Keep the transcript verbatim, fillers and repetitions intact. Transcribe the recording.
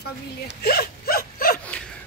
Familie.